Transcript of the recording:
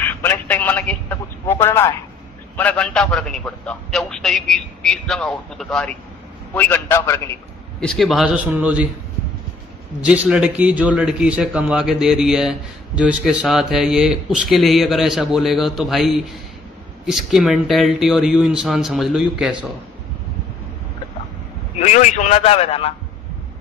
मैंने इस टाइम मना कि इसका कुछ वो करना है, मैंने घंटा फर्क नहीं पड़ता, जब उस टाइम 20 जगह और तू दिखा रही, कोई घंटा फर्क नहीं पड़ता। इसकी भाषा सुन लो जी। जो लड़की इसे कमवा के दे रही है, जो इसके साथ है, ये उसके लिए ही अगर ऐसा बोलेगा तो भाई इसकी मेंटेलिटी और यू इंसान समझ लो यू कैसा हो। यो ही सुनना चाहे था ना।